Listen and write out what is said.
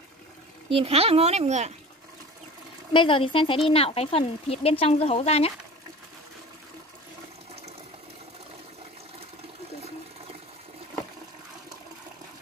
Nhìn khá là ngon đấy mọi người ạ. Bây giờ thì Sen sẽ đi nạo cái phần thịt bên trong dưa hấu ra nhé.